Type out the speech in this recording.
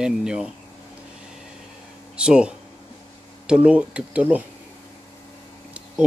Nyo. So, Tolo, Kiptolo.